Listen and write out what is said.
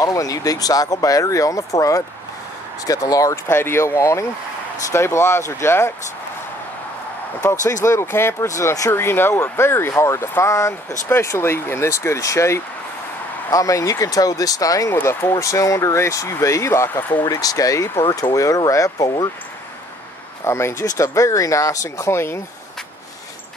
And new deep cycle battery on the front. It's got the large patio awning, stabilizer jacks. And folks, these little campers, as I'm sure you know, are very hard to find, especially in this good a shape. I mean, you can tow this thing with a four-cylinder SUV like a Ford Escape or a Toyota RAV4. I mean, just a very nice and clean.